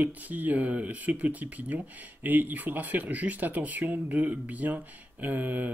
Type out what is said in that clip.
petit pignon, et il faudra faire juste attention de bien